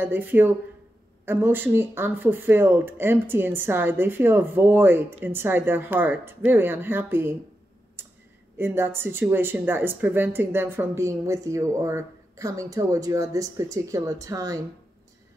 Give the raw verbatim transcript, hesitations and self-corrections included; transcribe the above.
They feel emotionally unfulfilled, empty inside. They feel a void inside their heart, very unhappy in that situation that is preventing them from being with you or coming towards you at this particular time.